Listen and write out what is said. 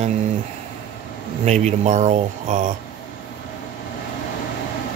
maybe tomorrow.